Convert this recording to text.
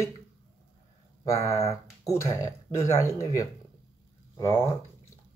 Và cụ thể đưa ra những cái việc nó.